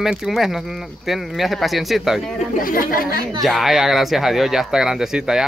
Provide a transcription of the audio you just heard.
Un mes, no, me hace paciencita. Ya, gracias a Dios, ya está grandecita ya.